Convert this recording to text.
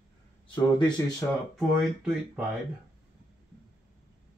So this is 0.285.